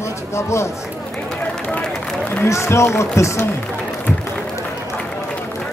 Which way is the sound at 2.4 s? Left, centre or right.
Left.